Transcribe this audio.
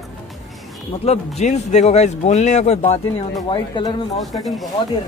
मतलब जीन्स देखो गाइस, बोलने का कोई बात ही नहीं, मतलब व्हाइट कलर में माउथ कटिंग बहुत ही।